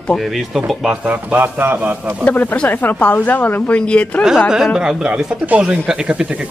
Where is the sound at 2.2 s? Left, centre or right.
Left.